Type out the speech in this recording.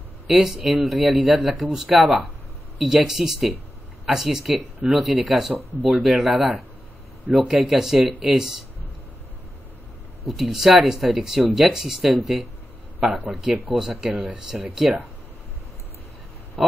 Es en realidad la que buscaba y ya existe, así es que no tiene caso volverla a dar. Lo que hay que hacer es utilizar esta dirección ya existente para cualquier cosa que se requiera.